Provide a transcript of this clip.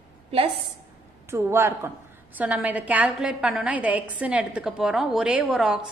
Plus 2வாக இருக்கணும். So நம்ம இதை கால்குலேட் பண்ணோம்னா இதை எக்ஸ்ன்னு எடுத்துக்க போகிறோம். ஒரே ஒரு.